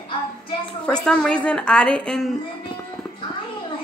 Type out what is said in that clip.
For some reason, I didn't.